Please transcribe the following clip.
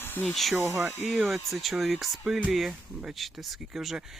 Нічого. І оце чоловік спилює. Бачите, скільки вже.